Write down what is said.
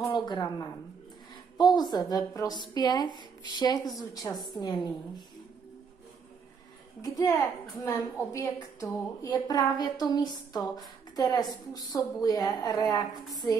Hologramem. Pouze ve prospěch všech zúčastněných. Kde v mém objektu je právě to místo, které způsobuje reakci?